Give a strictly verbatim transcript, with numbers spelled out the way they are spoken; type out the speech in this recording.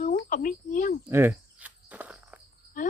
ก็ไม่เฮียง เออ